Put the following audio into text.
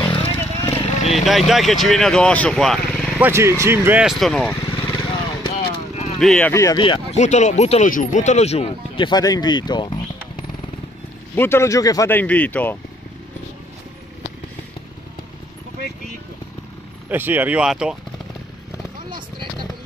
Sì, dai, dai che ci viene addosso qua. Qua ci investono. Via, via, via. Buttalo, buttalo giù, buttalo giù, che fa da invito. Buttalo giù che fa da invito. Eh sì, è arrivato.